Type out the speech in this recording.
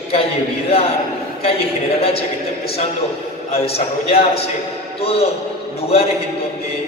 Calle Vidal, calle General Acha que está empezando a desarrollarse, todos lugares en donde